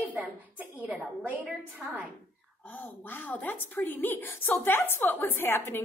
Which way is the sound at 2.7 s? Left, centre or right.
Left.